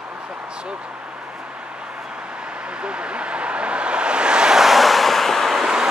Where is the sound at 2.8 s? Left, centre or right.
Right.